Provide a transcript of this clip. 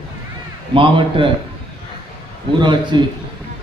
மாவட்ட ஊராட்சி.